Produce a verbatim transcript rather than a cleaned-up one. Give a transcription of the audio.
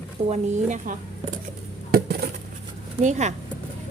ตัวนี้นะคะ นี่ค่ะ